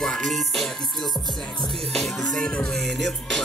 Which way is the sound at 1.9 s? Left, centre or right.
Centre.